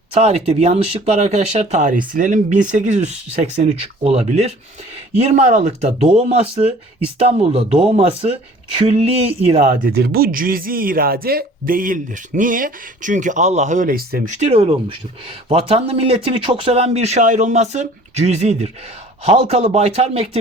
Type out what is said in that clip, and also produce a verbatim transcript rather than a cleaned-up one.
Tarihte bir yanlışlık var arkadaşlar. Tarihi silelim. bin sekiz yüz seksen üç olabilir. yirmi Aralık'ta doğması, İstanbul'da doğması külli iradedir. Bu cüzi irade değildir. Niye? Çünkü Allah öyle istemiştir, öyle olmuştur. Vatanını milletini çok seven bir şair olması cüzidir. Halkalı Baytar Mektebi